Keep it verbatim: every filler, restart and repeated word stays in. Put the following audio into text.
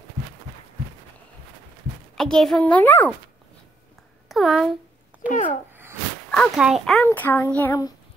I gave him the note. Come on. No. Okay, I'm telling him.